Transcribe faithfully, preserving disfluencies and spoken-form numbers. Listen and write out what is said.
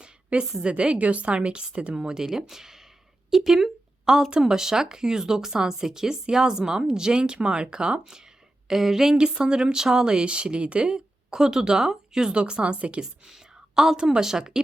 Ve size de göstermek istedim modeli. İpim Altınbaşak yüz doksan sekiz, yazmam Cenk marka. E, rengi sanırım çağla yeşiliydi. Kodu da yüz doksan sekiz. Altınbaşak ip.